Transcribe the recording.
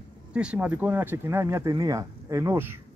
Τι σημαντικό είναι να ξεκινάει μια ταινία ενός